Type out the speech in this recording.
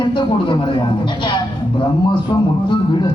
ಎಂತ ಕೊಡುದ ಮರೆಯ? ಬ್ರಹ್ಮಸ್ವ ಮುಟ್ಟುದು ಬಿಡು.